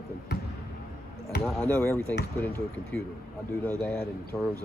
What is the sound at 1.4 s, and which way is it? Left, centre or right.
Speech, centre.